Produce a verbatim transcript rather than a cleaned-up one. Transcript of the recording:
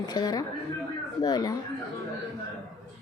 Kenara. Böyle.